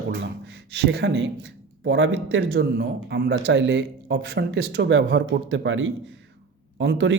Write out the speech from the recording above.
করলাম। সেখানে পরাবৃত্তের জন্য আমরা চাইলে অপশন টেস্টও ব্যবহার করতে পারি। অন্তরিক।